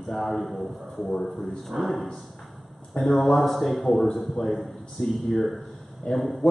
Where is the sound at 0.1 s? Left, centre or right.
Centre.